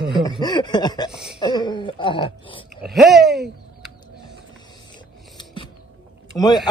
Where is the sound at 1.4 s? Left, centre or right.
Centre.